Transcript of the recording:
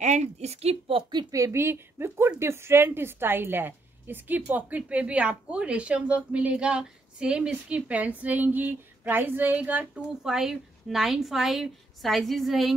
And इसकी pocket पे भी बिल्कुल डिफरेंट स्टाइल है। इसकी पॉकेट पे भी आपको रेशम वर्क मिलेगा। सेम इसकी पैंट्स रहेंगी। प्राइस रहेगा 2595। साइजेस रहेंगे।